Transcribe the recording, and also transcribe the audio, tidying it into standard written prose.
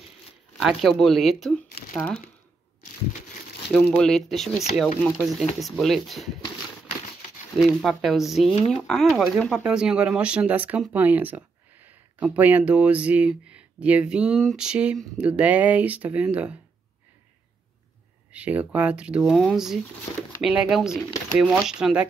Aqui é o boleto, tá? Veio um boleto, deixa eu ver se veio alguma coisa dentro desse boleto. Veio um papelzinho. Ah, ó, veio um papelzinho agora mostrando as campanhas, ó. Campanha 12, dia 20 do 10, tá vendo, ó? Chega 4 do 11. Bem legalzinho. Veio mostrando aqui.